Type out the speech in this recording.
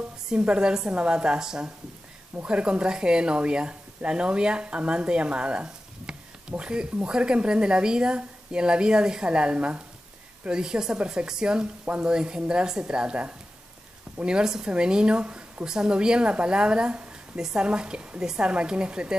Sin perderse en la batalla. Mujer con traje de novia, la novia amante y amada. Mujer que emprende la vida y en la vida deja el alma. Prodigiosa perfección cuando de engendrar se trata. Universo femenino que usando bien la palabra desarma a quienes pretenden.